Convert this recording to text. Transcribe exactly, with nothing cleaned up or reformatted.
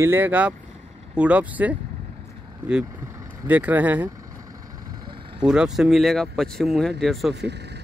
मिलेगा पूरब से, जो देख रहे हैं पूरब से मिलेगा, पश्चिम मुँह है डेढ़ सौ फीट।